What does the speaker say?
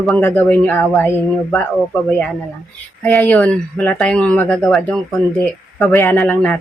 Bang gagawin nyo, awayin nyo ba o pabayaan na lang? Kaya yun, wala tayong magagawa doon kundi pabayaan na lang natin.